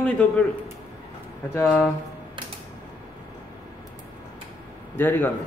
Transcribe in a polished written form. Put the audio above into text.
The very 가자. 내리 가면.